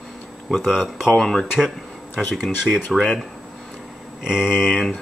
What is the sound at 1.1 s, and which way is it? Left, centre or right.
Speech, centre.